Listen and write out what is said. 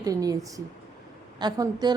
নিয়েছি। এখন তেল।